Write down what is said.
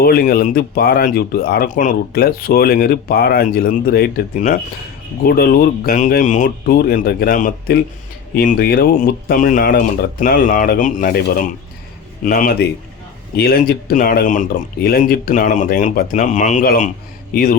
சோளிங்கர்லேருந்து பாராஞ்சி விட்டு அரக்கோணம் ரூட்டில் சோளிங்கர் பாராஞ்சிலேருந்து ரைட் எடுத்தீங்கன்னா கூடலூர் கங்கை மோட்டூர் என்ற கிராமத்தில் இன்று இரவு முத்தமிழ் நாடகமன்றத்தினால் நாடகம் நடைபெறும். நமது இளஞ்சிட்டு நாடகமன்றம் எங்கன்னு பார்த்தீங்கன்னா மங்களம். இது.